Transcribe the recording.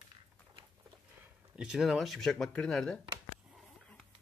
İçinde ne var? Şimşek McQueen nerede?